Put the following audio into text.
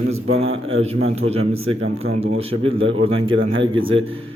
Bana Ercüment Hocam Instagram kanalından ulaşabilirler. Oradan gelen herkese.